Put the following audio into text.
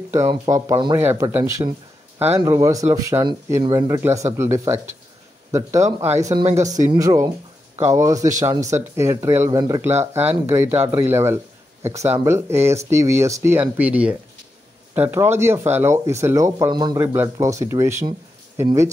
Term for pulmonary hypertension and reversal of shunt in ventricular septal defect. The term Eisenmenger syndrome covers the shunts at atrial, ventricular and great artery level. Example, ASD, VSD and PDA. Tetralogy of Fallot is a low pulmonary blood flow situation in which